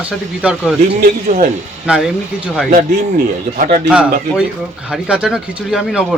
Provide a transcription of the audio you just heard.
সাথে বিতর্ক হচ্ছে। ডিম নিয়ে কিছু হয়নি? না, এমনি কিছু হয়নি। না, ডিম নিয়ে যে ফাটা ডিম বা কিছু? ওই হাঁড়ি কাচানো খিচুড়ি আমি নেবো।